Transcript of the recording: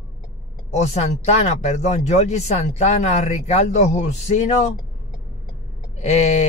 O Santana, perdón, Georgie Santana, Ricardo Jusino.